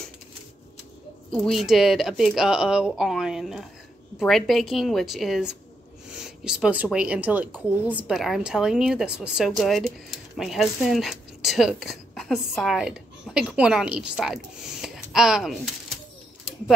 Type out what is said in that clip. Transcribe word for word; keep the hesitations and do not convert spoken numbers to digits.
We did a big uh-oh on bread baking, which is you're supposed to wait until it cools, but I'm telling you, this was so good. My husband took a side, like one on each side. Um, but